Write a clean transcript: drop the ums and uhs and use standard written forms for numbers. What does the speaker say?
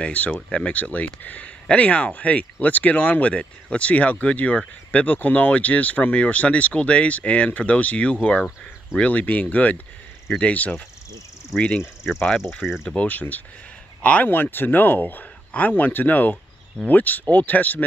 So that makes it late. Anyhow, hey, let's get on with it. Let's see how good your biblical knowledge is from your Sunday school days, and for those of you who are really being good, your days of reading your Bible for your devotions. I want to know which Old Testament